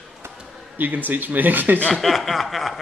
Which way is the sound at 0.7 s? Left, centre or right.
Right.